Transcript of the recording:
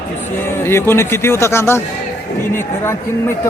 एकूण किती होता कांदा? 3 एकर आणखीन.